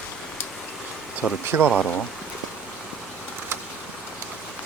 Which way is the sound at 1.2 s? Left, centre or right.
Centre.